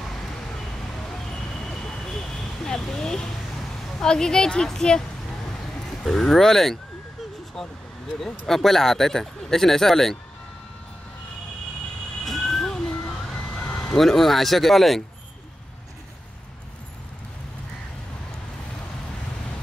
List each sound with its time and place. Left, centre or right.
1.7 s vehicle: centre
4.0 s speech: centre
6.0 s speech: centre
8.2 s speech: centre
12.3 s vehicle: centre
13.5 s a sound: left
13.9 s speech: centre